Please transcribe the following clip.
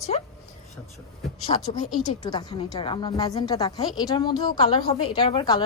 700। 700। ভাই এইটা একটু দেখান, এটার আমরা ম্যাজেন্টা দেখাই, এটার মধ্যেও কালার হবে, এটার আবার কালার।